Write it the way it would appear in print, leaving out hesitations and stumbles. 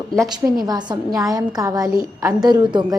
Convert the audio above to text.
లక్ష్మీ నివాసం న్యాయం కావాలి, అందరూ దొంగ.